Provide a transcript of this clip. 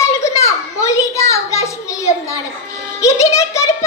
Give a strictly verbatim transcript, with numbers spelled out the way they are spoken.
നൽകുന്ന മൗലിക അവകാശങ്ങളിൽ ഒന്നാണ്. ഇതിനൊക്കെ.